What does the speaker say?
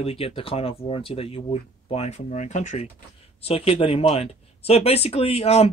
Really get the kind of warranty that you would buying from your own country. So keep that in mind. So basically,